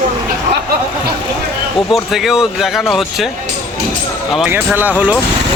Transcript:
ওপর থেকেও দেখানো হচ্ছে, আমাকে ফেলা হলো।